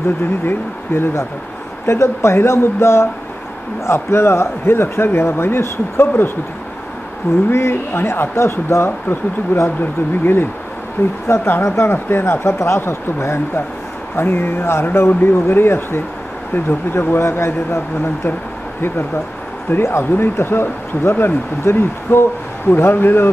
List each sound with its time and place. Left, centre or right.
0.5 s speech: left
7.4 s speech: left
11.3 s speech: left
19.7 s speech: left